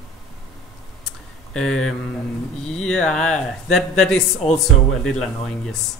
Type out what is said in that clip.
Yeah, that is also a little annoying, yes.